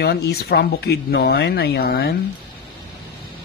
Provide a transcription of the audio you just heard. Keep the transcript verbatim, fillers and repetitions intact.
Is from Bukidnon. Ayan.